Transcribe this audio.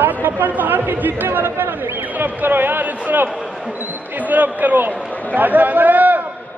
थप्पड़ पहाड़ के जीतने वाला पहला। इस तरफ करो यार, इस तरफ, इस तरफ करो।